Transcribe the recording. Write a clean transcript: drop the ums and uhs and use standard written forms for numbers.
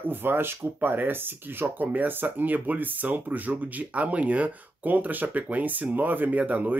O Vasco parece que já começa em ebulição para o jogo de amanhã contra a Chapecoense, 9:30 da noite.